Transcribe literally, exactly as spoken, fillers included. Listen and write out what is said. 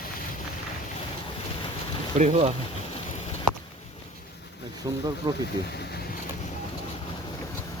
অনেক সুন্দর প্রকৃতি।